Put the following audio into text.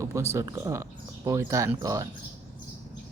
อุโบสถก็โปรยทานก่อน